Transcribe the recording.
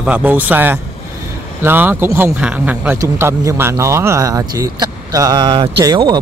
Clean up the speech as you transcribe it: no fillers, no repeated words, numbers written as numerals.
Và Bolsa nó cũng không hẳn hẳn là trung tâm, nhưng mà nó là chỉ cách chéo ở.